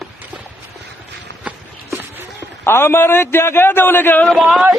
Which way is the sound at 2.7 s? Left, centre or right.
Left.